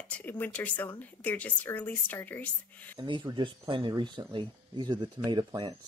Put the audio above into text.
Winter sown. They're just early starters. And these were just planted recently. These are the tomato plants.